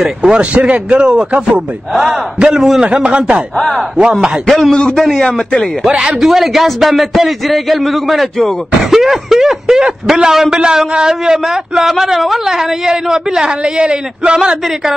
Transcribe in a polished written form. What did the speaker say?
War shirka Garoowe ka furmay, Galmudugna ka maqan tahay, waa maxay? Galmudug daniyaa matalaya. War Cabdiweli Gaas baa matali jiray, Galmudug mana joogo. Bilaawan bilaawan aadiyo ma looma dhama, wallahi hana yeelayna, waa bilaahan la yeelayna, loomana diri karo.